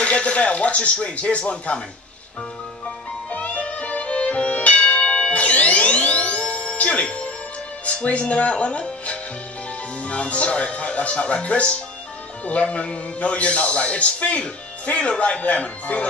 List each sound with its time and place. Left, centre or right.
0.0 s a man's voice: left
3.3 s music: left
7.8 s a man's voice: left